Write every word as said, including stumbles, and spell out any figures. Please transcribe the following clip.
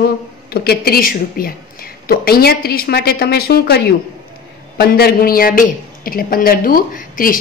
તો કે ત્રીસ રૂપિયા. તો અહીંયા ત્રીસ માટે તમે શું કર્યું? પંદર ગુણ્યા બે એટલે પંદર દુ ત્રીસ.